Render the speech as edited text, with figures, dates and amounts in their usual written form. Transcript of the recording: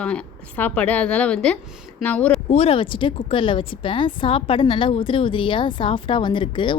சாப்பாடு. அதனால் வந்து நான் ஊற வச்சுட்டு குக்கரில் வச்சுப்பேன். சாப்பாடு நல்லா உதிரி உதிரியாக சாஃப்டாக வந்திருக்கு.